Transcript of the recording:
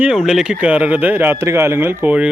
ഈ ഉള്ളിലേക്ക് കയറരുത്. രാത്രി കാലങ്ങളിൽ കോഴികൾ.